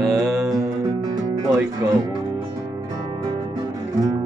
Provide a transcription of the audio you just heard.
Vaikka.